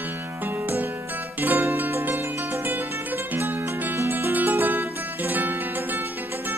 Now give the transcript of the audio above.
(no speech)